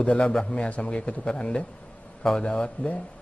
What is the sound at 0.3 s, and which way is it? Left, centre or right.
Speech, centre.